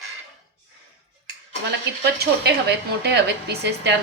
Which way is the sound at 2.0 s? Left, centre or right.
Right.